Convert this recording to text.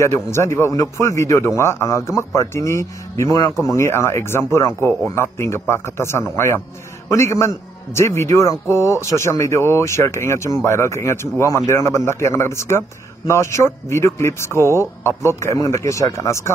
Ong·ja, indiba uno full video donga. Anga gimik party-ni bimungrangko minge anga example-rangko on·atenggipa kattasan ong·aia. Uni gimin je video-rangko social media-o share ka·engachim, viral ka·engachim, ua manderangnaba indake agana gita sika. Na short video clips-ko upload ka·eming indake share ka·na ska.